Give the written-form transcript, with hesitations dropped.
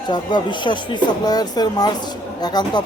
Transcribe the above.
চাকদা বিশ্বাস ফিশ সাপ্লায়ার্সের মাছ একান্ত।